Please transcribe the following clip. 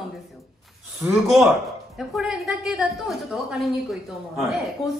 なんですよ。すごい。でこれだけだとちょっと分かりにくいと思うんで、こう。